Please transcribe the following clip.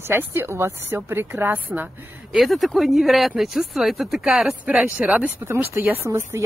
Счастье, у вас все прекрасно. И это такое невероятное чувство, это такая распирающая радость, потому что я самостоятельно.